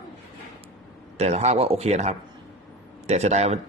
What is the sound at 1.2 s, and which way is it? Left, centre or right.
A man's voice, right.